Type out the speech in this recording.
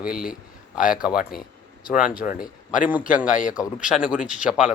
వెళ్ళి ఆ యొక్క వాటిని చూడండి. మరి ముఖ్యంగా ఈ యొక్క వృక్షాన్ని గురించి చెప్పాలి.